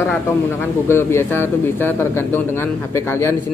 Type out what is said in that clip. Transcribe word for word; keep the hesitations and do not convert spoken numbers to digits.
Atau menggunakan Google biasa itu bisa, tergantung dengan H P kalian. Di sini.